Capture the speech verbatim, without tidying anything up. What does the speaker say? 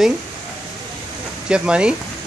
Do you have money?